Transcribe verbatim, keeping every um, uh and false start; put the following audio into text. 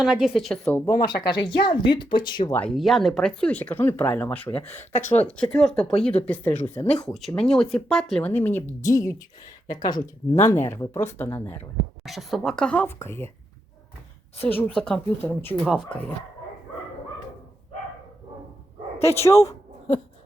На десять часов, бо Маша каже: "Я відпочиваю, я не працюю". Я кажу: "Неправильно, Машуня". Так що четвертого поїду, підстрижуся. Не хочу. Мені оці патлі, вони мені діють, як кажуть, на нерви, просто на нерви. Наша собака гавкає. Сижу за комп'ютером, чую, гавкає. Ти чув?